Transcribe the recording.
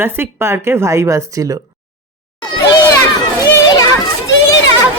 Jurassic পার্কের vibe আসছিল।